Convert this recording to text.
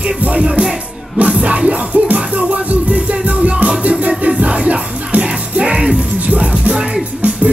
For your next Messiah, who are the ones who think they know your ultimate desire? Cash game, scratch brains.